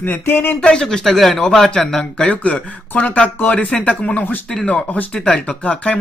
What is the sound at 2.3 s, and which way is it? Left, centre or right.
Speech, left.